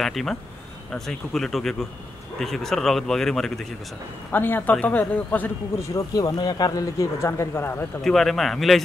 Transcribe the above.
घाँटीमा चाहिँ कुकुरले टोकेको देखिएको छ र रगत बगेरै मरेको देखिएको छ। अनि यहाँ तपाईँहरूले कसरी कुकुर छिरो के भन्नु, यहाँ कार्यालयले के जानकारी गरायो होला? त्यो बारेमा हामीलाई।